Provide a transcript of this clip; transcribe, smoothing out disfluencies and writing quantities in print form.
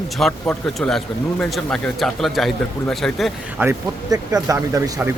ঝটপট করে চলে আসবেন নূর ম্যানশন মার্কেটের চারতলা জাহিদদের পূর্ণিমা শাড়িতে। আর এই প্রত্যেকটা দামি দামি শাড়ি।